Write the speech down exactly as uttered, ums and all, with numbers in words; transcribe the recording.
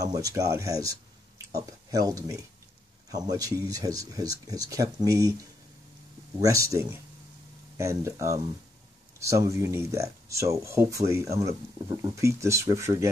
Much God has upheld me, how much He has, has, has kept me resting. And um, some of you need that. So hopefully, I'm gonna re- repeat this scripture again.